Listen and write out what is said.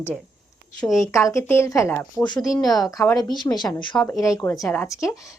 এই কালকে তেল ফেলা, পরশুদিন খাবারে বিষ মেশানো, সব এরাই করেছে। আর আজকে